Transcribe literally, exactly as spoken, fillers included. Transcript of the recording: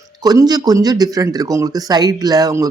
கொஞ்சம் கொஞ்சம் டிஃப்ரெண்ட் இருக்கும் உங்களுக்கு சைடில் உங்களுக்கு.